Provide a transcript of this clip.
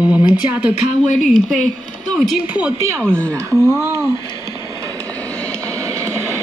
我们家的咖啡滤杯都已经破掉了啦。哦。